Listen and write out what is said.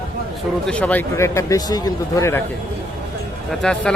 শুরুতে সবাই একটু রেটটা বেশি কিন্তু ধরে রাখে। আচ্ছা।